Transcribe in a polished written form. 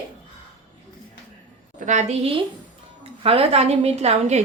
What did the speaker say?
तर आधी ही हळद आणि मीठ लावून घ्यायची.